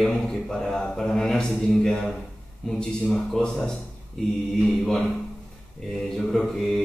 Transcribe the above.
Digamos que para ganar se tienen que dar muchísimas cosas y bueno, yo creo que.